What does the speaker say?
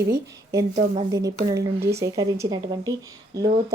ఇవి ఎంతోమంది నిపుణుల నుండి సేకరించినటువంటి లోతు.